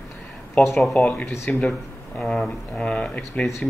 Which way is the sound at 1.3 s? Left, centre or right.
Left.